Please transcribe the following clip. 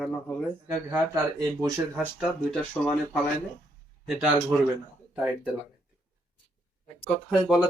হবে ঘাট আর এই বুশের ঘাসটা দুইটা সমানে ফালাইলে এটা আর ঘুরবে না, টাইট দিয়ে লাগাই। এক কথায় বলা।